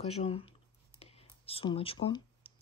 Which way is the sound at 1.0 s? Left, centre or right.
Centre.